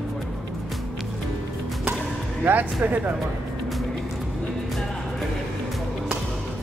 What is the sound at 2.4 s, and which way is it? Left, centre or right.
Speech, right.